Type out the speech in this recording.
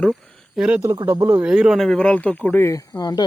ఏ రైతులకు డబ్బులు వేయరు అనే వివరాలతో కూడి అంటే.